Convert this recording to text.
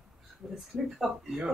Ich das Glück habe. Ja.